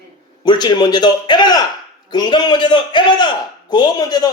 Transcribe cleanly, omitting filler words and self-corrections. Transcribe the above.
물질 문제도 에바다! 건강 문제도 에바다! 구호 문제도.